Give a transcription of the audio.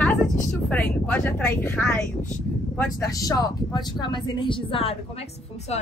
Casa de steel frame pode atrair raios, pode dar choque, pode ficar mais energizado. Como é que isso funciona?